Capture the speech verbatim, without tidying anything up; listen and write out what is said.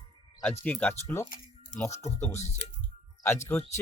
আজকে গাছগুলো নষ্ট হতে বসেছে। আজকে হচ্ছে।